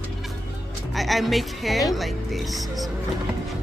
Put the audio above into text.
I make hair like this. So.